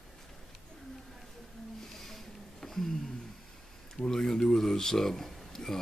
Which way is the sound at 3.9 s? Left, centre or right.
Centre.